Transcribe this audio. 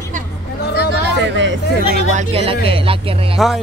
Se ve igual que la que regaló.